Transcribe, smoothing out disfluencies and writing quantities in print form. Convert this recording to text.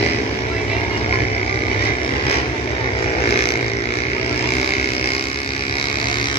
(no speech)